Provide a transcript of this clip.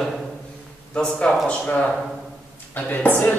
Доска пошла опять цельная.